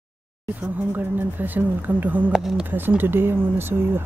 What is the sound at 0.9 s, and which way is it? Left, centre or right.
Speech, right.